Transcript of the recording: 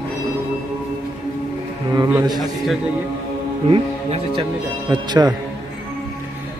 यहाँ से चढ़ जाइए। यहाँ से चढ़ने का। अच्छा।